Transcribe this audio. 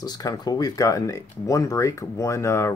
This is kind of cool. We've gotten one break, one